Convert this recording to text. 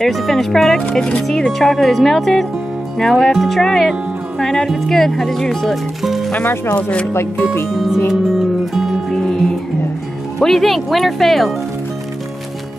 There's the finished product. As you can see, the chocolate is melted. Now we'll have to try it. Find out if it's good. How does yours look? My marshmallows are like goopy. See? Ooh, goopy. Yeah. What do you think? Win or fail?